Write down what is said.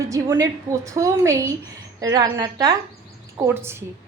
জীবনের প্রথম এই রান্নাটা করছি।